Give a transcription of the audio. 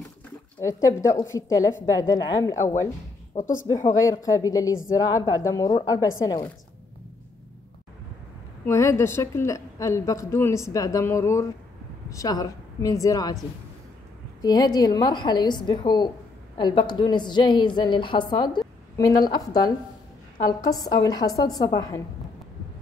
تبدأ في التلف بعد العام الأول وتصبح غير قابلة للزراعة بعد مرور 4 سنوات. وهذا شكل البقدونس بعد مرور شهر من زراعته. في هذه المرحلة يصبح البقدونس جاهزا للحصاد. من الأفضل القص أو الحصاد صباحا.